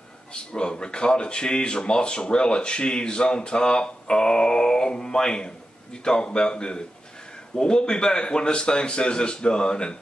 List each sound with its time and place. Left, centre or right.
0.3 s speech: left